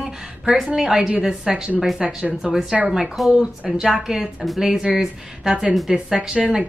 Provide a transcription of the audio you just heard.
Personally, I do this section by section. So we start with my coats and jackets and blazers. That's in this section. Like